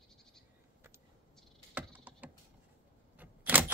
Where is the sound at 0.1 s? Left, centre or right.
Centre.